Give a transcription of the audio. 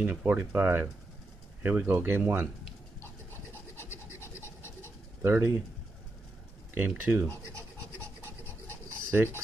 And 45. Here we go, game 1. 30. Game 2. 6.